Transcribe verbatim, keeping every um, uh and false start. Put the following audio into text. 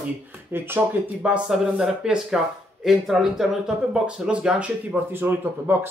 E ciò che ti basta per andare a pesca entra all'interno del top box, lo sganci e ti porti solo il top box.